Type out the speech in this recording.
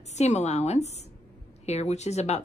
seam allowance here, which is about